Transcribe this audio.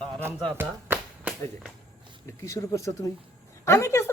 আরামজাদা, এই যে এটা কি শুরু করছো তুমি? আমি কিছু।